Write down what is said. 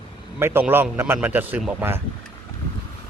ไม่ตรงร่องน้ำมันมันจะซึมออกมา